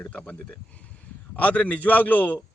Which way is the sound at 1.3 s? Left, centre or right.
Left.